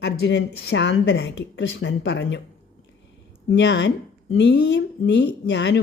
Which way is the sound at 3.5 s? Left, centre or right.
Left.